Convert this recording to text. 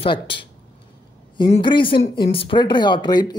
Effect. Increase in inspiratory heart rate.